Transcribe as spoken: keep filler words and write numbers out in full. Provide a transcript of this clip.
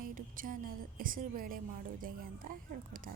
YouTube channel ಹೆಸರು ಬೇಳೆ ಮಾಡುವುದು ಹೇಗೆ ಅಂತ ಹೇಳ್ಕೊಡ್ತಾ.